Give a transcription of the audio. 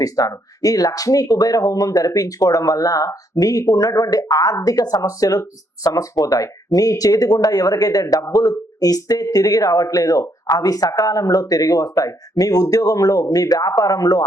ఇస్తాను. ఈ లక్ష్మీ కుబేర హోమం జరిపించుకోవడం వల్ల మీకు ఉన్నటువంటి ఆర్థిక సమస్యలు సమసిపోతాయి. మీ చేతి గుండా ఎవరికైతే డబ్బులు ఇస్తే తిరిగి రావట్లేదో అవి సకాలంలో తిరిగి వస్తాయి. మీ ఉద్యోగంలో, మీ వ్యాపారంలో